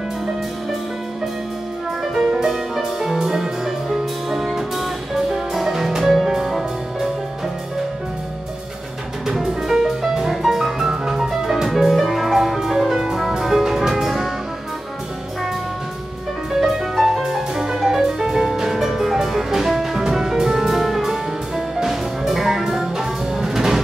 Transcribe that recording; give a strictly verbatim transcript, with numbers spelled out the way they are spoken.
(no speech)